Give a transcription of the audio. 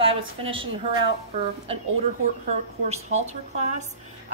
I was finishing her out for an older horse halter class.